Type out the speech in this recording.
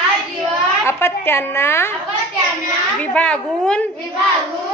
अपत्यांना विभागून.